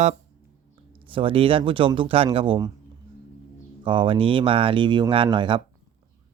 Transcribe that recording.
บ สวัสดีท่านผู้ชมทุกท่านครับผม ก็วันนี้มารีวิวงานหน่อยครับ